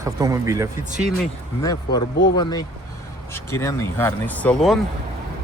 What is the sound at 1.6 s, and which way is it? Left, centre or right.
Speech, centre.